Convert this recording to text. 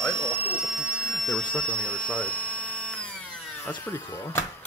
Oh, they were stuck on the other side. That's pretty cool.